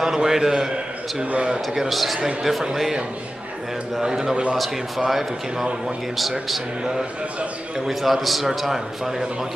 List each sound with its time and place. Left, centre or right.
0.0 s a man's voice: centre
1.7 s a man's voice: centre
4.1 s a man's voice: centre
4.6 s speech: centre
7.8 s a man's voice: centre